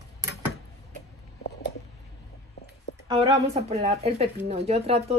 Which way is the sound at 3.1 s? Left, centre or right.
Centre.